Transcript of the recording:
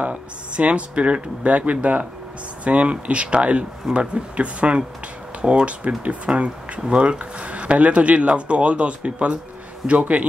Same spirit, back with the same style, but with different thoughts, with different work. पहले तो जी love to all those people जो कि।